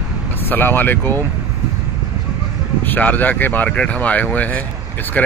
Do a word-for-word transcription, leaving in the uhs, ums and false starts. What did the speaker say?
अस्सलाम वालेकुम। शारजा के मार्केट हम आए हुए हैं। इसके।